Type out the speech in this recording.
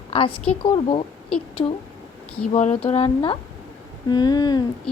আজকে করব একটু কি বলো তো রান্না?